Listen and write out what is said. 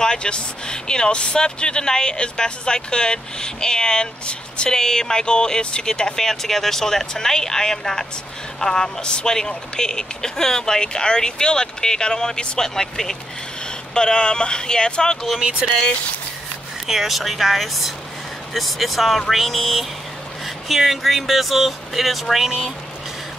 I just, you know, slept through the night as best as I could. And today my goal is to get that fan together so that tonight I am not sweating like a pig. Like, I already feel like a pig. I don't want to be sweating like a pig. But yeah, it's all gloomy today. Here, I'll show you guys. It's all rainy here in Green Bizzle. It is rainy.